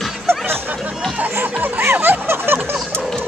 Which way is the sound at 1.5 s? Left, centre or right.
Right.